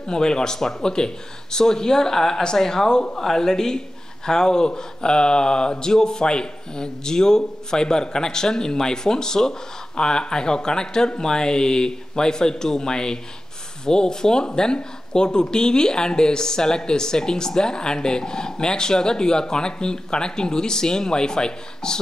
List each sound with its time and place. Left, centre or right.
0.1 s speech: centre